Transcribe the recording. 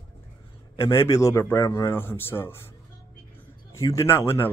And maybe a little bit Brandon Moreno himself. He did not win that.